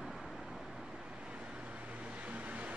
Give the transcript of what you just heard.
(no speech)